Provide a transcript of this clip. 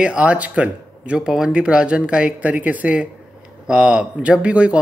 आजकल जो पवनदीप राजन का एक तरीके से जब भी कोई